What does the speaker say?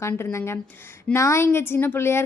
உட்காந்துருந்தேங்க. நான் இங்கே சின்ன பிள்ளையா.